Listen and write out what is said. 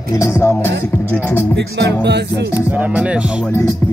Ilizama usikuje 2 weeks na wamejaa sana na hawalipi.